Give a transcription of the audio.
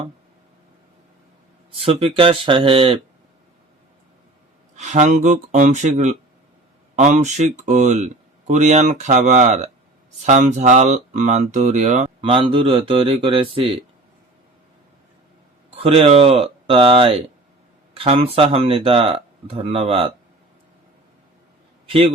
Speaker সাহেব, হাঙ্গুক অমশিক উল Korean খাবার সামঝাল মান্দুরীয় তৈরি করেছি। খুরেও তাই খামসা হামনিদা, ধন্যবাদ। ফি।